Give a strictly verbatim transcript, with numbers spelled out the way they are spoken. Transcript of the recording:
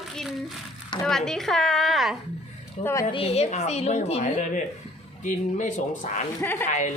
กิน สวัสดีค่ะ สวัสดี เอฟ ซี ลุงถิน ไม่ไหวเลยเนี่ยกินไม่สงสารใคร。